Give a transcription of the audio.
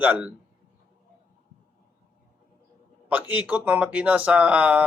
Pag-ikot ng makina sa